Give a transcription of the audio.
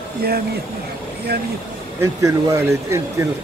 يا ميت مرحبا، يا ميت. انت الوالد، انت.